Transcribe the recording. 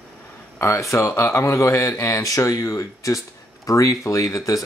Alright, so I'm going to go ahead and show you just briefly that this